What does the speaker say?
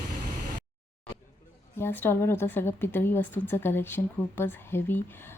या स्टॉलवर होतं सगळं पितळी वस्तूंचं कलेक्शन, खूपच हेवी.